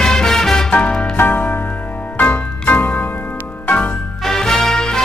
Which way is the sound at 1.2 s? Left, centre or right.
Left.